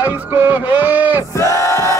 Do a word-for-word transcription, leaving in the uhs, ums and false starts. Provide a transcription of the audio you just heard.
Escorrer.